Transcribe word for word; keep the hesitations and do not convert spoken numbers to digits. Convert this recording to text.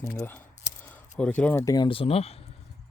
நீங்கள் ஒரு கிலோ நட்டிங்கன்னு சொன்னால்.